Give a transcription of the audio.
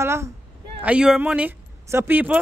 Yeah. Are your money? So people,